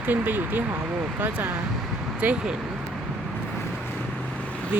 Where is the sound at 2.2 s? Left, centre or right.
Right.